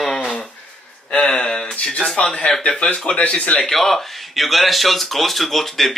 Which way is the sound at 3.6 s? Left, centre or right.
Centre.